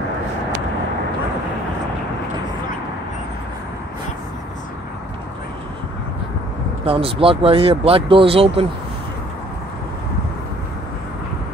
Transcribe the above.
Down this block right here, black doors open.